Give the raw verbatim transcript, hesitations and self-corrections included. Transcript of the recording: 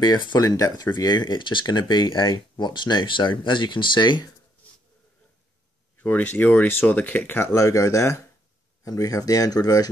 Be a full in-depth review, it's just going to be a what's new. So as you can see, you already, you already saw the KitKat logo there, and we have the Android version.